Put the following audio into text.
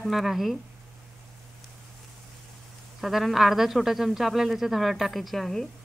टाकणार आहे. साधारण अर्धा छोटा चमचा आपल्याला त्याच्यात हळद टाकायची आहे.